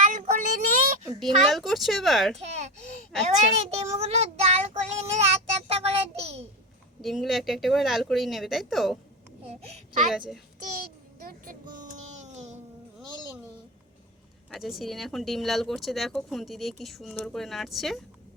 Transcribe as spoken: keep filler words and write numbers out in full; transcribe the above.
লাল করে নি। ডিম লাল করছো এবার? হ্যাঁ, এবারে ডিমগুলো ডাল করে নিয়ে একটা একটা করে দিই। ডিমগুলো একটা একটা করে লাল করেই নেবে, তাই তো? হ্যাঁ। ঠিক আছে। দুটো নিয়ে নি। আচ্ছা, শিরিন এখন ডিম লাল করছে, দেখো খুন্তি দিয়ে কি সুন্দর করে নাড়ছে।